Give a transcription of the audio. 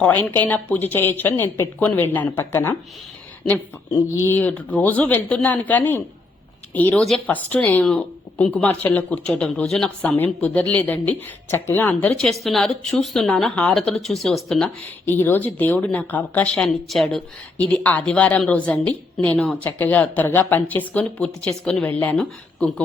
కాయిన్కైనా పూజ చేయొచ్చు అని నేను పెట్టుకొని వెళ్ళాను పక్కన. నేను ఈ రోజు వెళ్తున్నాను కానీ ఈ రోజే ఫస్ట్ నేను కుంకుమార్చనలో కూర్చోవడం. రోజు నాకు సమయం కుదరలేదండి. చక్కగా అందరూ చేస్తున్నారు, చూస్తున్నాను, హారతులు చూసి వస్తున్నా. ఈ రోజు దేవుడు నాకు అవకాశాన్ని ఇచ్చాడు. ఇది ఆదివారం రోజు అండి. నేను చక్కగా త్వరగా పని చేసుకొని పూర్తి చేసుకొని వెళ్ళాను. కుంకుమ.